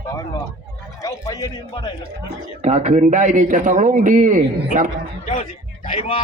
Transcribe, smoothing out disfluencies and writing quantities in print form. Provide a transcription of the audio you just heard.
ถ้าขึ้นได้นี่จะต้องลงดีครับ เจ้าสิไกลบ่